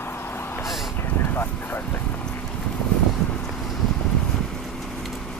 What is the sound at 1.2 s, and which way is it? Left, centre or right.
Vehicle, left.